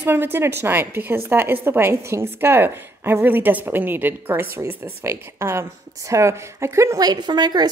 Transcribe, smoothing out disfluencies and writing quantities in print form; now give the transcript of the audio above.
One with dinner tonight because that is the way things go. I really desperately needed groceries this week. So I couldn't wait for my groceries.